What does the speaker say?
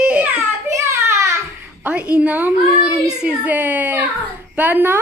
Ay inanmıyorum size. Ben ne